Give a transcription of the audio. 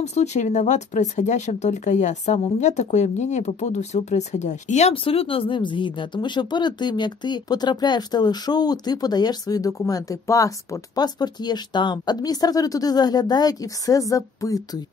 Случае виноват в происходящем только я сам. У меня такое мнение по поводу всего происходящего. І я абсолютно з ним згідна, тому що перед тим, як ти потрапляєш в телешоу, ти подаєш свої документи, паспорт, в паспорті є штамп. Адміністратори туди заглядають і все запитують.